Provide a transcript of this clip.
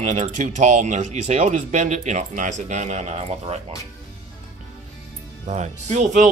And they're too tall, and you say, oh, just bend it, you know. And I said, no, no, no, I want the right one. Nice. Fuel fill.